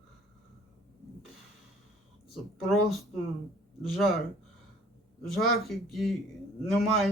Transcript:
Це просто жах. Жах, який не має.